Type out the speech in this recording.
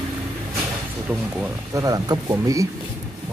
Phụ tùng của rất là đẳng cấp của Mỹ.